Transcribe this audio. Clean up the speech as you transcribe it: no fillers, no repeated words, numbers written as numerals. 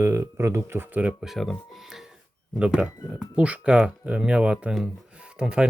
produktów, które posiadam. Dobra, puszka miała tą fajną.